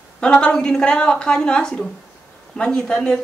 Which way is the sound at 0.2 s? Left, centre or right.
Centre.